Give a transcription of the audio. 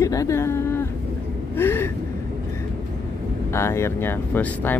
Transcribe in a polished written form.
Dadah. Akhirnya first time.